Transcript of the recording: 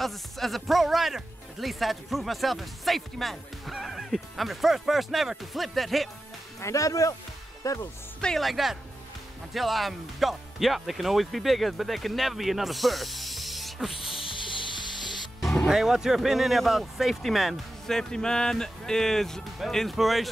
As a pro rider, at least I had to prove myself a safety man. I'm the first person ever to flip that hip. And that will stay like that until I'm gone. Yeah, they can always be bigger, but there can never be another first. Hey, what's your opinion about Safety Man? Safety Man is inspiration.